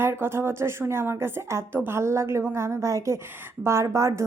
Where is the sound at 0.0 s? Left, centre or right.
Right.